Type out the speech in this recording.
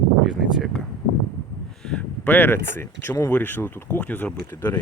Різниця яка. Перед цим, чому вирішили тут кухню зробити? До речі.